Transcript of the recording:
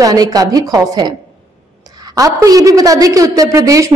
जाने का भी खौफ है। आपको ये भी बता दें कि उत्तर प्रदेश में।